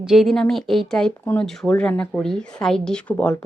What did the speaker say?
যেই দিন আমি এই টাইপ কোনো ঝোল রান্না করি, সাইড ডিশ খুব অল্প।